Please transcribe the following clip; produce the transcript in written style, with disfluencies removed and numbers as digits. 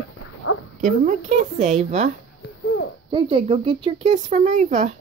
Give him a kiss, Ava. JJ, go get your kiss from Ava.